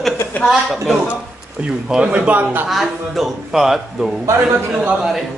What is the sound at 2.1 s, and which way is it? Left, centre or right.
Speech, right.